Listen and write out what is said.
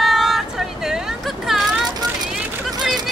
저희는 쿠카 코리 쿠쿠리입니다.